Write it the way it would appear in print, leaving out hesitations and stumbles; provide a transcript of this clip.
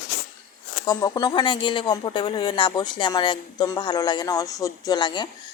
কোনোখানে গেলে কমফোর্টেবল হয়ে না বসলে আমার একদম ভালো লাগে না, অসহ্য লাগে।